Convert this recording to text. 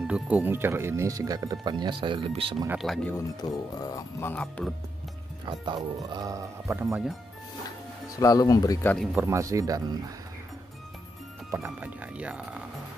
Mendukung channel ini sehingga kedepannya saya lebih semangat lagi untuk mengupload atau apa namanya, selalu memberikan informasi dan apa namanya ya.